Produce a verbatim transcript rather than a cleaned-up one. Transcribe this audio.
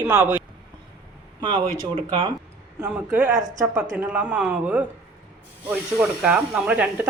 മാവ് മാവ് ഒഴിച്ച് കൊടുക്കാം. നമുക്ക് അരച്ചപ്പത്തിനുള്ള മാവ് ഒഴിച്ച് കൊടുക്കാം. നമ്മൾ രണ്ട്.